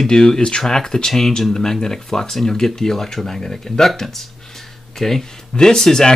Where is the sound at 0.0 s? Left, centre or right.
Centre.